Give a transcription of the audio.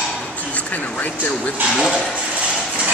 She's kind of right there with the movie.